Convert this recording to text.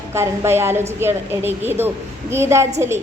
കരൺഭായ് ആലോചിക്കുകയാണ്. എടി ഗീതു, ഗീതാഞ്ജലി.